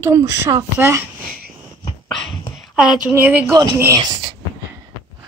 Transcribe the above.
Tą szafę. Ale tu niewygodnie jest.